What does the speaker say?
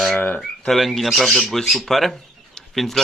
Te lęgi naprawdę były super, więc